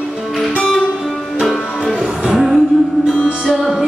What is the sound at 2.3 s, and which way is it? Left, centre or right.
Music, centre.